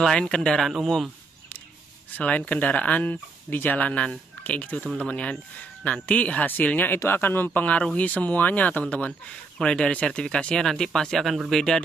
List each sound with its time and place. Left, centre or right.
0.0 s speech: centre
2.1 s speech: centre